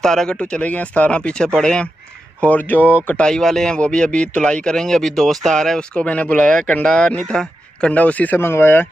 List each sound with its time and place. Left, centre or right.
0.0 s speech: centre
2.4 s speech: left
3.2 s speech: centre
8.4 s speech: left